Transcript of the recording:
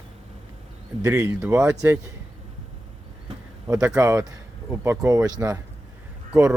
Дріль 20. Отака от упаковочна.